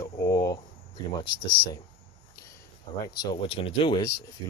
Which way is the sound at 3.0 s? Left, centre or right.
Centre.